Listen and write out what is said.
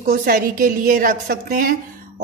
को सहरी के लिए रख सकते हैं।